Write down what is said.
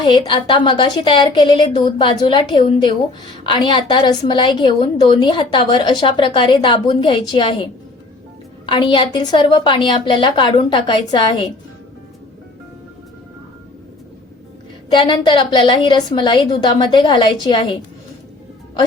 आहेत. आता मगाशी तयार केलेले दूध बाजूला ठेवून देऊ आणि आता रसमलाई घेऊन दोन्ही हातावर अशा प्रकारे दाबून घ्यायची आहे आणि यातील सर्व पाणी आपल्याला काढून टाकायचं आहे. त्यानंतर आपल्याला ही रसमलाई दुधामध्ये घालायची आहे.